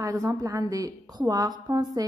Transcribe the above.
Par exemple عندي croire, penser.